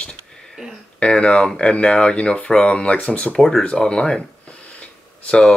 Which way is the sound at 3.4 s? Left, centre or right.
Centre.